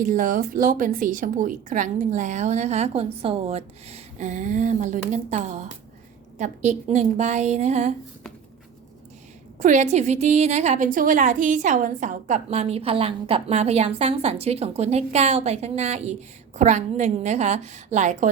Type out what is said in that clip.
In Love โลกเป็นสีชมพูอีกครั้งหนึ่งแล้วนะคะ คนโสด มาลุ้นกันต่อ กับอีกหนึ่งใบนะคะ Creativity นะคะ เป็นช่วงเวลาที่ชาววันเสาร์กลับมามีพลังกลับมาพยายามสร้างสรรค์ชีวิตของคุณให้ก้าวไปข้างหน้าอีกครั้งหนึ่งนะคะ หลายคน